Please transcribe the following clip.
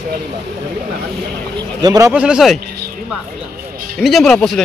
Jam berapa selesai? 5. Ini jam berapa sudah?